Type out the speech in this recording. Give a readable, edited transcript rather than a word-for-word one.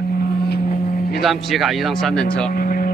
一张皮卡，一张三轮车。